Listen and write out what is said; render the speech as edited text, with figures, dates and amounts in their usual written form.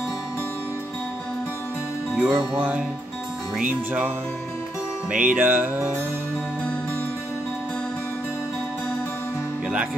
You're what dreams are made of. You're like a